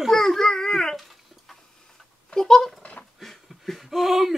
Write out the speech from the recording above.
What?